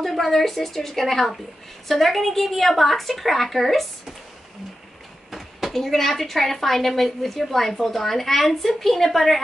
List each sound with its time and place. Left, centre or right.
0.0 s a woman's voice: centre
5.3 s speech: centre